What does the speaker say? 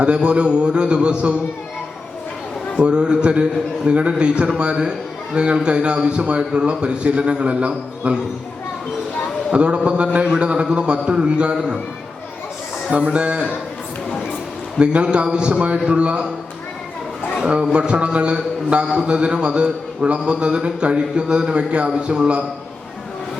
അതേപോലെ ഓരോ ദിവസവും ഓരോരുത്തർ, നിങ്ങളുടെ ടീച്ചർമാർ നിങ്ങൾക്ക് അതിനാവശ്യമായിട്ടുള്ള പരിശീലനങ്ങളെല്ലാം നൽകും. അതോടൊപ്പം തന്നെ ഇവിടെ നടക്കുന്ന മറ്റൊരു ഉദ്ഘാടനം, നമ്മുടെ നിങ്ങൾക്കാവശ്യമായിട്ടുള്ള ഭക്ഷണങ്ങൾ ഉണ്ടാക്കുന്നതിനും അത് വിളമ്പുന്നതിനും കഴിക്കുന്നതിനുമൊക്കെ ആവശ്യമുള്ള.